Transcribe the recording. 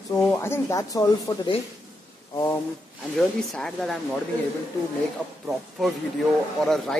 So I think that's all for today. I'm really sad that I'm not being able to make a proper video or a right.